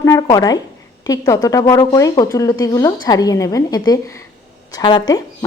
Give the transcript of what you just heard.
আপনার কড়াই ঠিক ততটা বড় করেই কচুরলতিগুলো ছাড়িয়ে নেবেন, এতে ছাড়াতে।